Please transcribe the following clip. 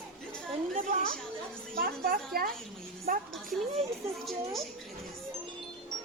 Önünde bak. Bak bak gel. Bak bu kimin elbisesi?